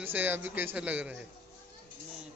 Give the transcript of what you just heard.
से अभी कैसा लग रहा है?